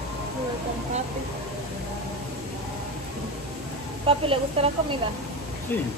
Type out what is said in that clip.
Voy con papi. Papi, ¿le gusta la comida? Sí.